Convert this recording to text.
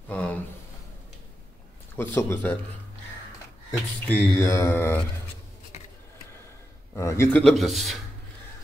What soap is that? It's the eucalyptus.